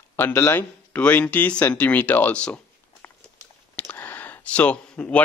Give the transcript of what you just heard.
Underline 20 centimeter also. So what